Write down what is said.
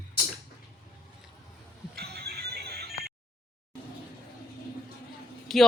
কি?